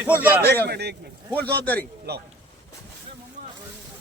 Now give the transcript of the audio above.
ફૂલ જવાબદારી, ફૂલ જવાબદારી.